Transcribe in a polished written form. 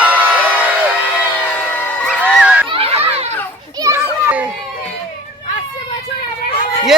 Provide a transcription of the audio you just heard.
আসছে বছর আবার।